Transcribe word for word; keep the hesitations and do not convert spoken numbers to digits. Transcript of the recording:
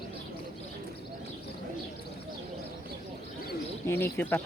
นี่นี่คือประ